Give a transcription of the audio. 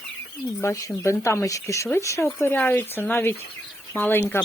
Бачимо, бентамочки швидше опиряються, навіть маленька.